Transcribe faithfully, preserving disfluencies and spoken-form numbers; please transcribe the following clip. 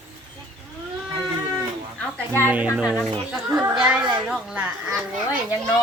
เอากระยาย เมนู ก็คุณยายเลยน้องละ โอ้ยยังน้